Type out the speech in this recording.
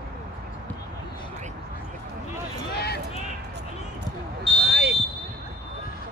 Nei!